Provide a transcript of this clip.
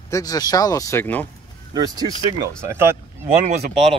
There's a shallow signal. There's two signals. I thought one was a bottle.